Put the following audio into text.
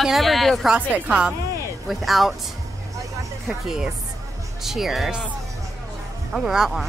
Can't ever do a CrossFit comp without cookies. Cheers. I'll go that one.